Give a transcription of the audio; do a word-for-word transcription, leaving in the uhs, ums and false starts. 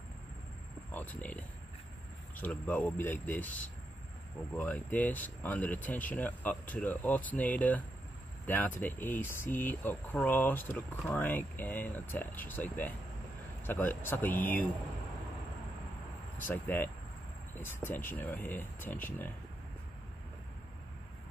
Alternator. So the belt will be like this. We'll go like this, under the tensioner, up to the alternator, down to the A C, across to the crank, and attach. Just like that. It's like a, it's like a U. It's like that. It's the tensioner right here. Tensioner.